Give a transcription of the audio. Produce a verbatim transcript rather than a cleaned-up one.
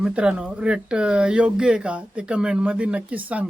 मित्रांनो, रेट योग्य आहे का ते कमेंटमध्ये नक्कीच सांगा.